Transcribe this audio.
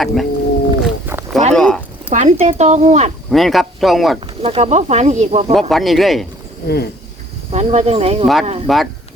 ไหมสองล้อ ฝันแต่ตองวด แม่นครับสองงวด แล้วก็บ่ฝันอีกว่าพ่อ บ่ฝันอีกเลย อืม ฝันว่าจังไหนก็ บาด ค่ะ บาด